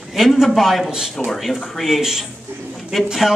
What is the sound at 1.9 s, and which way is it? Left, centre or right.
Speech, centre.